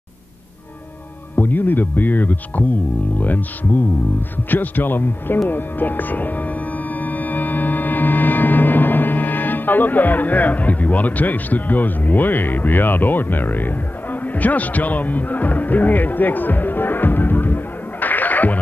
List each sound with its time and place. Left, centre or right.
1.3 s speech: left